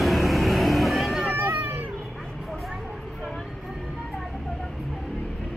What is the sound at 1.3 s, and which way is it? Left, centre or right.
Cat, right.